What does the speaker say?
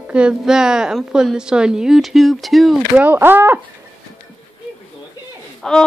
Look at that. I'm putting this on YouTube too, bro. Ah! Oh.